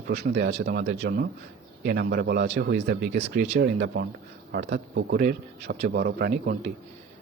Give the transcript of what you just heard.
প্রশ্ন দেওয়া আছে তোমাদের জন্য। এ নাম্বারে বলা আছে, "Who is the biggest creature in the pond?" অর্থাৎ পুকুরের সবচেয়ে বড় প্রাণী কোনটি?